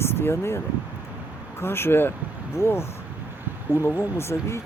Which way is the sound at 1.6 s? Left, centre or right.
Left.